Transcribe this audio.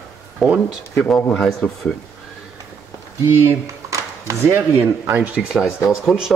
Und wir brauchen Heißluftföhn. Die Serieneinstiegsleisten aus Kunststoff.